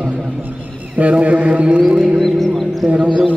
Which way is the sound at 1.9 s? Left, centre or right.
Centre.